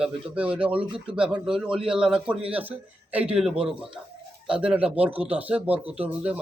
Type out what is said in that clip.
তবে ওইটা অলৌকিক ব্যাপারটা হইলো অলি আল্লাহরা করিয়ে গেছে, এইটি হলো বড় কথা। তাদের একটা বরকত আছে, বরকত অনুযায়ী।